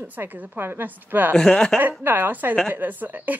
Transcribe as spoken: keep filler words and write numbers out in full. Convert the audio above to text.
Shouldn't say because it's a private message, but uh, no, I say the bit that's.